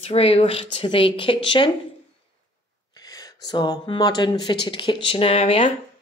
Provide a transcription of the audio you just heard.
Through to the kitchen. So modern fitted kitchen area.